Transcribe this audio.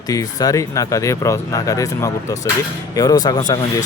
ప్రతిసారి నాకు అదే సినిమా గుర్తొస్తుంది. ఎవరో సగం సగం చేసి.